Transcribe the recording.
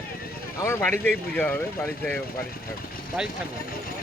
আমার বাড়িতেই পূজা হবে, বাড়িতে, বাড়িতে থাকবো। বাড়ি থাকবো।